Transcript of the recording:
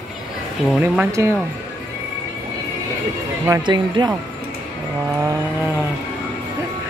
Oh, ni mancing oh. Mancing dah. Wah.